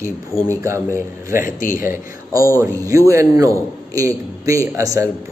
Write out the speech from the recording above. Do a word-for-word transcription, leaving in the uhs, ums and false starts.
की भूमिका में रहती है और U N O एक बेअसर।